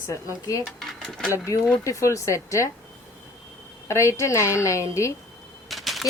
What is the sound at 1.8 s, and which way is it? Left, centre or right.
Speech, left.